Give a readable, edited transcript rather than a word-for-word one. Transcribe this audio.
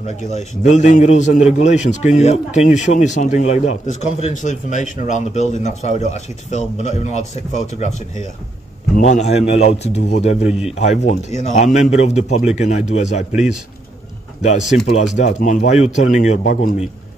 Regulations. Building rules and regulations. Can you show me something like that? There's confidential information around the building. That's why we don't ask you to film. We're not even allowed to take photographs in here. Man, I am allowed to do whatever I want. You know. I'm a member of the public and I do as I please. That simple as that. Man, why are you turning your back on me?